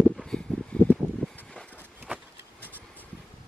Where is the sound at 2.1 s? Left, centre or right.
Right.